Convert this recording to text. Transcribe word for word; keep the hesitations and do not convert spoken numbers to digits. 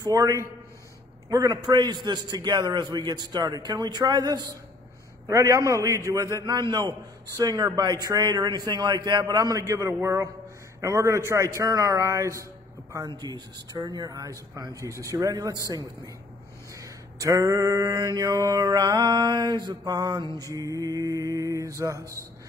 forty. We're gonna praise this together as we get started. Can we try this? Ready? I'm gonna lead you with it, and I'm no singer by trade or anything like that, but I'm gonna give it a whirl, and we're gonna try turn our eyes upon Jesus. Turn your eyes upon Jesus. You ready? Let's sing with me. Turn your eyes upon Jesus.